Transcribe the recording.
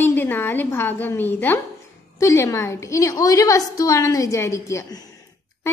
4 ഭാഗം വീതം തുല്യമായിട്ട്. ഇനി ഒരു വസ്തുവാണെന്ന് വിചാരിക്കുക.